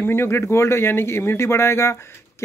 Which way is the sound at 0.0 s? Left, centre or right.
Left.